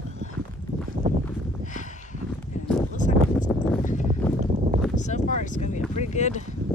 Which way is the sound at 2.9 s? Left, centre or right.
Left.